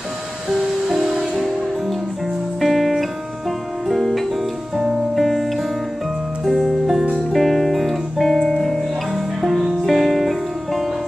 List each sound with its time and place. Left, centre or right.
0.5 s music: centre
2.6 s music: centre
9.1 s music: centre